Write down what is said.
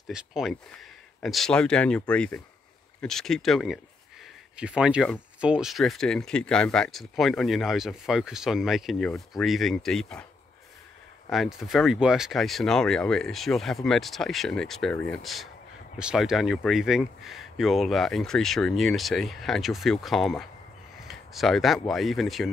This point and slow down your breathing and just keep doing it. If you find your thoughts drifting, keep going back to the point on your nose and focus on making your breathing deeper. And the very worst case scenario is you'll have a meditation experience. You'll slow down your breathing, you'll increase your immunity, and you'll feel calmer. So that way, even if you're